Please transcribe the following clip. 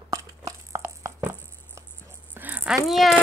아니야.